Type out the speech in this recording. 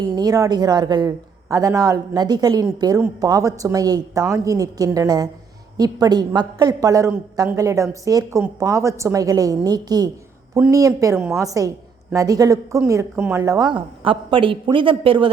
நீராடுகிறார்கள். அதனால் நதிகளின் பெரும் பாவச் சுமையை தாங்கி நிற்கின்றன. இப்படி மக்கள் பலரும் தங்களிடம் சேர்க்கும் பாவச் சுமைகளை நீக்கி புண்ணியம் பெறும் ஆசை நதிகளுக்கும் இருக்கும் அல்லவா? அப்படி புனிதம் பெறுவதற்கு.